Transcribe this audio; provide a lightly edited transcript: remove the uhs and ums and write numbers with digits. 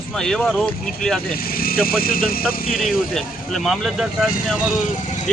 એવા રોગ નીકળ્યા છે કે પશુધન ટપકી રહ્યું છે. એટલે મામલતદાર સાહેબને અમારું.